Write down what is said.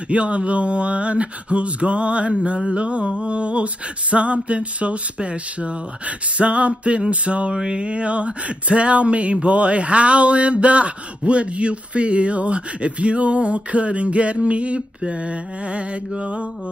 You're the one who's gonna lose something so special, something so real. Tell me, boy, how in the would you feel if you couldn't get me back? Oh.